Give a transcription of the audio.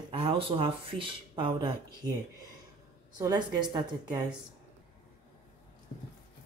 I also have fish powder here. So let's get started, guys.